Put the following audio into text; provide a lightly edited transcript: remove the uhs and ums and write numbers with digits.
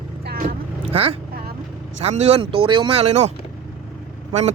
สาม ฮะ สาม 3 เดือนโตเร็วมากเลยเนาะทำไมมัน